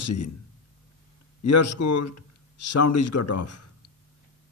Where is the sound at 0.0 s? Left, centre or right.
Left.